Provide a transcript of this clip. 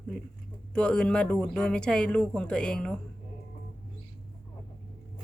ตัวอื่นมาดูดโดยไม่ใช่ลูกของตัวเองเนาะ